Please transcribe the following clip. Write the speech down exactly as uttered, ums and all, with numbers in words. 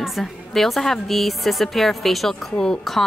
They also have the Cicapair Facial Calming.